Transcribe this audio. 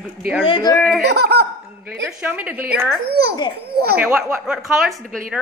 Glitter. And then glitter. Show me the glitter. Cool. Cool. Okay, what color is the glitter?